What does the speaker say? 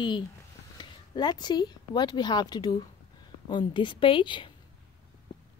Let's see what we have to do on this page.